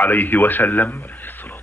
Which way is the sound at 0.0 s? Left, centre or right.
Left.